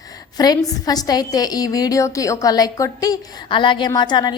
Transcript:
Friends, first అయితే ఈ వీడియోకి ఒక లైక్ కొట్టి అలాగే మా ఛానల్.